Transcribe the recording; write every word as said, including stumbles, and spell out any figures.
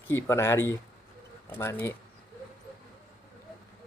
คีบก็หนาดี ประมาณนี้